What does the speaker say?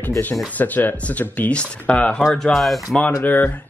Condition. It's such a beast. Hard drive, monitor,